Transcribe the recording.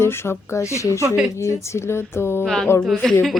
সব কাজ শেষ হয়ে গিয়েছিল, তো অর্ঘ্য শুয়ে।